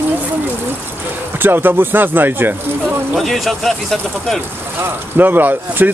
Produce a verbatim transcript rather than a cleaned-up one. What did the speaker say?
Czy autobus nas znajdzie? No nie wiem, czy on trafi sam do hotelu. Dobra, czyli